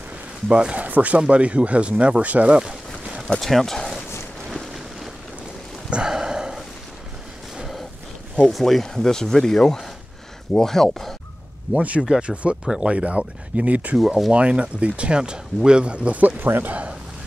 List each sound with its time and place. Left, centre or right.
0.5 s speech: right
3.3 s speech: centre
4.6 s a sound: centre
5.9 s a sound: centre
8.5 s speech: centre
11.7 s speech: right
12.0 s speech: centre
13.9 s speech: centre
14.3 s speech: right
16.3 s a man's voice: right